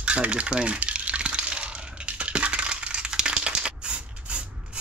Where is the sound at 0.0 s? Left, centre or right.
Right.